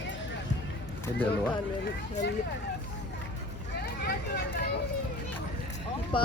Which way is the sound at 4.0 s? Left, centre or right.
Left.